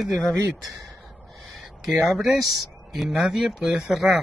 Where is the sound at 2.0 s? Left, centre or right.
Centre.